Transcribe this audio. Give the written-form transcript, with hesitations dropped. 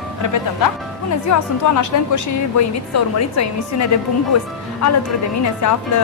Repetăm, da? Bună ziua, sunt Oana Șlemco și vă invit să urmăriți o emisiune de bun gust. Alături de mine se află